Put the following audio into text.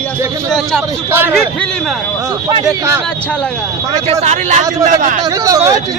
अच्छा superhit film है, देखने में अच्छा लगा। खेसारी लाल जिंदाबाद।